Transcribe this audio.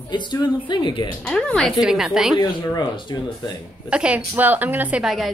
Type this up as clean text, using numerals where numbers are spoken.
It's doing the thing again. I don't know why it's doing that thing. 4 videos in a row, it's doing the thing. Okay, well, I'm gonna say bye, guys.